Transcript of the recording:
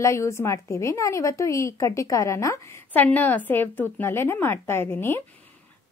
Use ಮಾಡ್ತೀವಿ. ನಾನಿವತ್ತು ಈ ಕಡ್ಡಿ ಖಾರನ ಸಣ್ಣ ಸೇವ್ ತೂತ್ನಲ್ಲೇ ಮಾಡ್ತಾ ಇದ್ದೀನಿ.